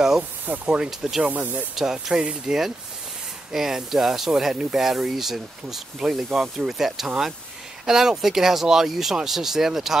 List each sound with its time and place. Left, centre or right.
0.5 s speech: centre
1.3 s speech: right
1.8 s speech: centre